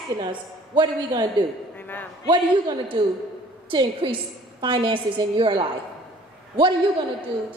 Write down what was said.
Asking us, what are we going to do? Amen. What are you going to do to increase finances in your life? What are you going to do?